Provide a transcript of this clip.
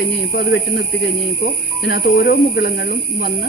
കഴിഞ്ഞപ്പോൾ അത് വെട്ടി നിർത്തി കഴിഞ്ഞപ്പോൾ ഇതിനകത്ത് ഓരോ മുകുളങ്ങളും വന്ന്.